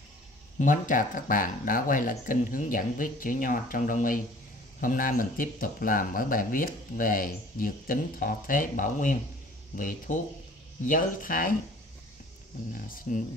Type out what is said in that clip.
Mến chào các bạn đã quay lại kênh hướng dẫn viết chữ Nho trong Đông y. Hôm nay mình tiếp tục làm ở bài viết về dược tính thọ thế bảo nguyên, vị thuốc giới thái. Mình xin.